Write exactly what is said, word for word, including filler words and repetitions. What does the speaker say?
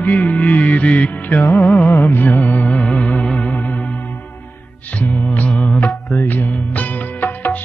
ഞാൻ ശാന്തയാ.